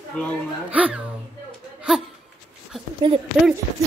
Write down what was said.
Blog बनाया।